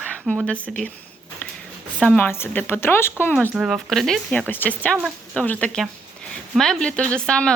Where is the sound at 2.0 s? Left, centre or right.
Left.